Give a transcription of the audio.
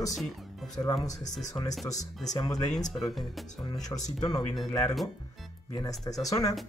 Si observamos, estos son estos, decíamos leggings, pero son un shortcito, no viene largo, viene hasta esa zona.